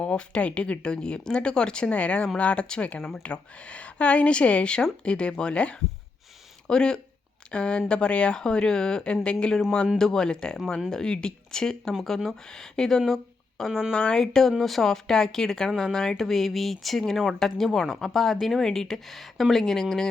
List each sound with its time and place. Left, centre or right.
0.0 s speech: left
13.7 s speech: centre
13.9 s speech: centre